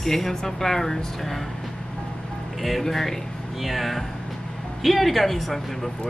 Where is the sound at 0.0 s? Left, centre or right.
Centre.